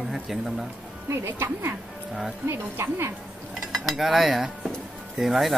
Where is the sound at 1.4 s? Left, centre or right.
Right.